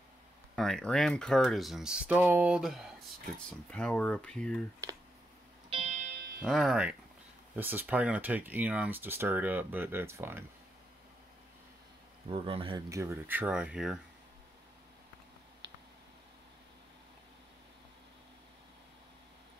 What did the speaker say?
Alright, RAM card is installed. Let's get some power up here. Alright, this is probably going to take eons to start up, but that's fine. We're going ahead and give it a try here.